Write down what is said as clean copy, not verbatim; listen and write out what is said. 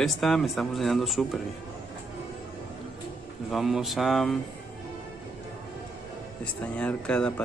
Esta me está funcionando súper bien. Vamos a estañar cada